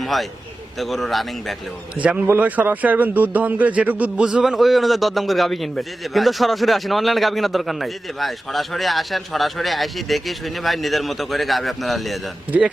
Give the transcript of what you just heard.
হয় তো গরু রানিং ব্যাক লেবো ভাই। যেমন বলবো ভাই, সরাসরি আসবেন, দুধ দহন করে যেটুকু দুধ বুঝবেন ওই অনুযায়ী দরদাম করে গাভি কিনবেন। জি, ভাই। কিন্তু সরাসরি আসেন, অনলাইনে গাভি কেনার দরকার নাই। জি ভাই, সরাসরি আসেন, সরাসরি আসি দেখে শুনে ভাই নিজের মতো করে গাভি আপনারা নিয়ে যান। জি।